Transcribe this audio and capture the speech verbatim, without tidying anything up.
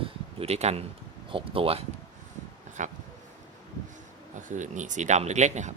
อยู่ด้วยกัน หก ตัว นะครับ ก็คือนี่สีดำเล็กๆนะครับ